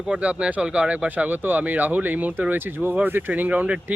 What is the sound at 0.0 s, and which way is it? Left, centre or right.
Speech, centre.